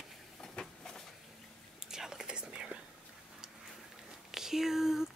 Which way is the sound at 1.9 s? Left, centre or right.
Centre.